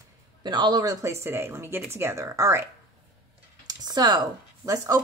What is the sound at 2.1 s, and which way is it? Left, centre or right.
Speech, right.